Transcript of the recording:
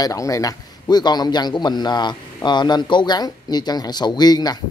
Giai đoạn này nè, quý con nông dân của mình nên cố gắng như chẳng hạn sầu riêng nè.